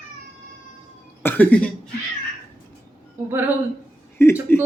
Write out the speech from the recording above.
उभं राहून चक्क.